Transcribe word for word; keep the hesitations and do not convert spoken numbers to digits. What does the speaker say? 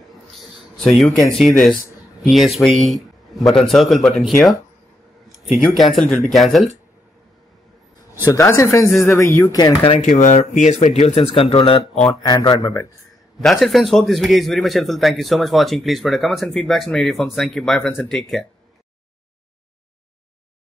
So you can see this P S five button, circle button here. If you give cancel, it will be cancelled. So that's it friends, this is the way you can connect your P S five DualSense controller on Android mobile. That's it friends, hope this video is very much helpful. Thank you so much for watching. Please put your comments and feedbacks in my video forms. Thank you. Bye friends and take care.